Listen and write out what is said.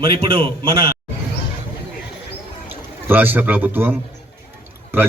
మరి ఇప్పుడు మన రాష్ట్ర ప్రభుత్వం.